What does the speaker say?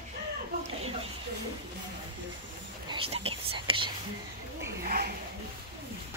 Here's the kids section. There.